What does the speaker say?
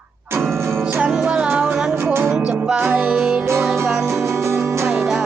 ฉันว่าเรานั้นคงจะไป ด้วยกัน ไม่ได้